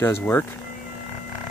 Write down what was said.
Does work.